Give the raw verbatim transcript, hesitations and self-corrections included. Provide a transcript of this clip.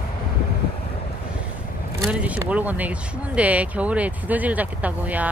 뭐 했는지 모르겠네. 이게 추운데 겨울에 두더지를 잡겠다고. 야.